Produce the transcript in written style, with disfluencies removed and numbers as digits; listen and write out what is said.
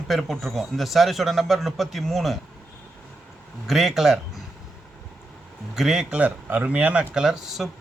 பேர் போட்டிருக்கோம். இந்த சாரீஸோட number 33. Grey colour, grey colour, அருமையான கலர்.